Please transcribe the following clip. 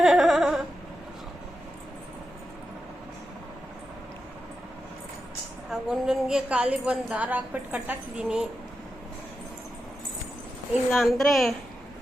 ಆ ಗುಂಡನ್ಗೆ ಕಾಲಿಗೆ ಒಂದು ದಾರ ಹಾಕ್ಬಿಟ್ಟು ಕಟ್ಟಾಕಿದ್ದೀನಿ, ಇಲ್ಲ ಅಂದರೆ.